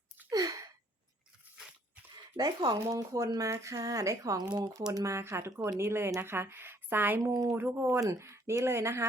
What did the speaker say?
ได้ของมงคลมาค่ะ ได้ของมงคลมาค่ะ ทุกคนนี่เลยนะคะ สายมูทุกคนนี่เลยนะคะ